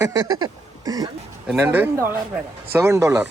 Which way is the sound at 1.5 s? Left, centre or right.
Centre.